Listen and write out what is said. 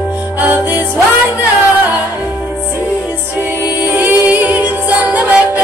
Of these white nights, these dreams under my